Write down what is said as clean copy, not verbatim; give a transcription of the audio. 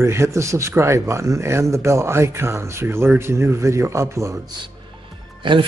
To hit the subscribe button and the bell icon so you're alerted to new video uploads. And if